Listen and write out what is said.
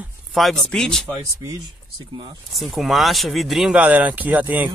5 speed. 5 speed, 5 marchas. 5 marchas, vidrinho, galera, aqui já tem.